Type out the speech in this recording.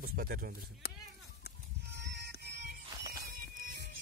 Pushpa theatre வந்துருச்சு.